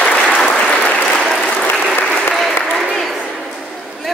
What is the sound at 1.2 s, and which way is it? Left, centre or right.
Applause, centre.